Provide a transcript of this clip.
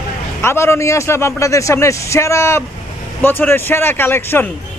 আবারও নিয়ে আসলাম আপনাদের সামনে সেরা বছরের সেরা কালেকশন।